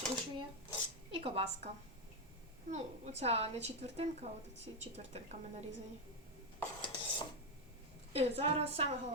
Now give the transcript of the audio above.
Ще є. І ковбаска. Ну, оця не четвертинка, а от ці четвертинками нарізані. І зараз саме головне.